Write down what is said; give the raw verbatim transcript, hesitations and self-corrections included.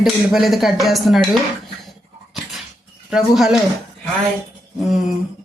ఉల్లిపాయలు అయితే కట్ చేస్తున్నాడు ప్రభు. హలో. హాయ్. ఉమ్.